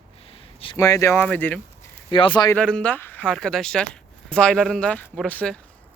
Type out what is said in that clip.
Çıkmaya devam edelim. Yaz aylarında arkadaşlar. Yaz aylarında burası.